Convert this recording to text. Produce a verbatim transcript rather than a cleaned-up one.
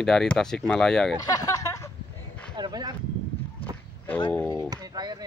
Dari Tasikmalaya, guys. Tuh.